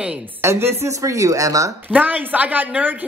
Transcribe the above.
And this is for you, Emma. Nice, I got nerd